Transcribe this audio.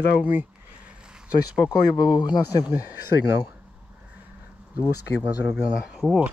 Dał mi coś spokoju, bo był następny sygnał. Z łuski chyba zrobiona. Ło.